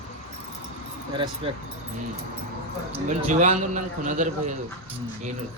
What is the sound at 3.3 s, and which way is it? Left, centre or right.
Speech, right.